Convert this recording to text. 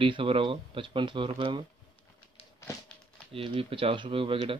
सा भरा हुआ 5500 रुपये में। ये भी 50 रुपये का पैकेट है।